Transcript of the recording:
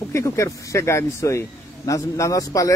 Por que que eu quero chegar nisso aí? Na nossa palestra.